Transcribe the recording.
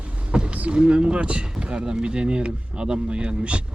Eksi bilmem kaç. Tekrardan bir deneyelim. Adam da gelmiş.